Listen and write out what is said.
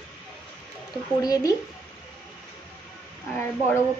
তো পরিয়ে দিই। আর বড়।